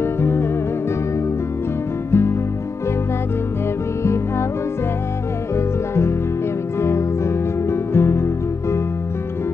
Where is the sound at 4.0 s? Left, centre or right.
Left.